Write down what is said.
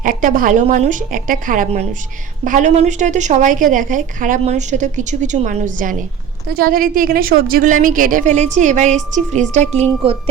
একটা ভালো মানুষ, একটা খারাপ মানুষ। ভালো মানুষটা হয়তো সবাইকে দেখায়, খারাপ মানুষটা হয়তো কিছু কিছু মানুষ জানে। তো যথারীতি এখানে সবজিগুলো আমি কেটে ফেলেছি। এবার এসেছি ফ্রিজটা ক্লিন করতে।